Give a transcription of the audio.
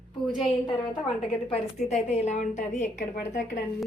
పూజ అయిన తర్వాత వంటగది పరిస్థితి అయితే ఇలా ఉంటుంది. ఎక్కడ పడితే అక్కడ అన్ని.